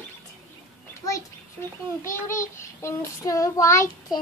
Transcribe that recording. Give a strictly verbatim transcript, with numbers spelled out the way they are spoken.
Wait, Sleeping Beauty and Snow White.